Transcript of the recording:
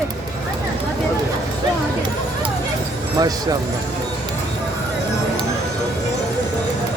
Maşallah.